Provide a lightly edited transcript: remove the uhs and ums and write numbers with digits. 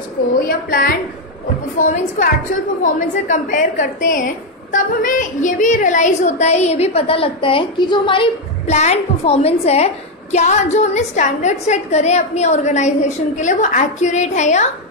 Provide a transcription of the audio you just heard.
को या plan performance को एक्चुअल परफॉर्मेंस से कंपेयर करते हैं, तब हमें ये भी रियलाइज़ होता है, ये भी पता लगता है कि जो हमारी प्लान परफॉर्मेंस है, क्या जो हमने स्टैंडर्ड सेट करे अपनी ऑर्गेनाइजेशन के लिए वो एक्यूरेट है या।